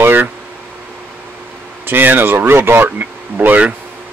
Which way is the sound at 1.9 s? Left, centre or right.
Right.